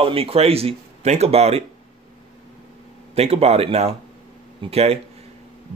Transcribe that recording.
Me crazy. Think about it. Think about it now. Okay?